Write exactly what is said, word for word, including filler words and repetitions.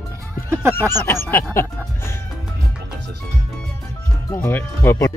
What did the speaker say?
No pongas eso. No, voy a poner.